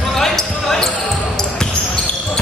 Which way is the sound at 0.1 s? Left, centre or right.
Centre.